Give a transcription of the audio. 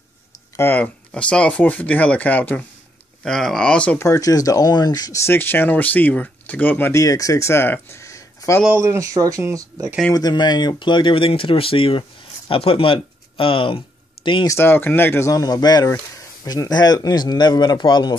I saw a 450 helicopter. I also purchased the orange 6-channel receiver to go with my DX6i. I followed all the instructions that came with the manual, plugged everything into the receiver. I put my Dean style connectors onto my battery, which has never been a problem.